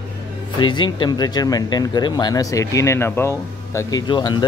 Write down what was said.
Freezing temperature maintain करें -18 and above, ताकि जो अंदर।